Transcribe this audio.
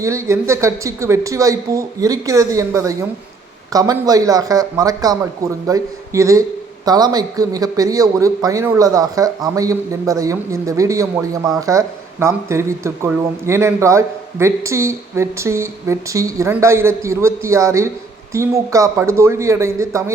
எந்த கட்சிக்கு வெற்றி வாய்ப்பு இருக்கிறது என்பதையும் கமெண்ட் வாயிலாக மறக்காமல் கூறுங்கள். இது தலைமைக்கு மிகப்பெரிய ஒரு பயனுள்ளதாக அமையும் என்பதையும் இந்த வீடியோ மூலியமாக நாம் தெரிவித்துக் கொள்வோம். ஏனென்றால் வெற்றி வெற்றி வெற்றி. 2026இல் திமுக படுதோல்வியடைந்து தமிழ்.